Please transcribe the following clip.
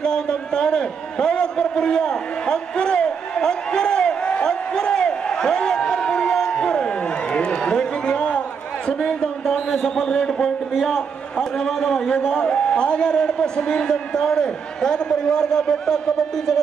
गांव धमतान भाई अकबरपुरिया अंकुर अंकुर अंकुर भाई अकबरपुरिया अंकुर। लेकिन यहाँ सुनील धमतान ने सफल रेड पॉइंट लिया। धन्यवाद भाइयों का। आ गया रेड पर सुनील धमतान, खैन परिवार का बेटा कबड्डी जगत।